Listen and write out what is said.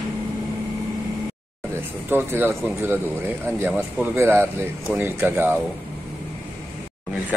Adesso, tolte dal congelatore, andiamo a spolverarle con il cacao. Con il